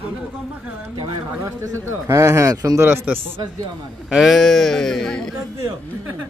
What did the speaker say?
হ্যাঁ হ্যাঁ, সুন্দর আসতেছে। এই।